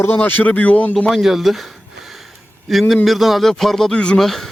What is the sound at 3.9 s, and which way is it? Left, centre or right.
Speech, left.